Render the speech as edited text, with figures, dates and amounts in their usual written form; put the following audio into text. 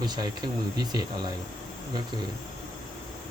ไปใช้เครื่องมือพิเศษอะไรหรอกก็คือ